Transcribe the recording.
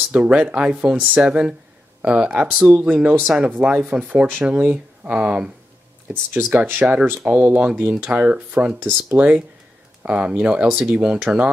The red iPhone 7, absolutely no sign of life, unfortunately. It's just got shatters all along the entire front display. You know, LCD won't turn on.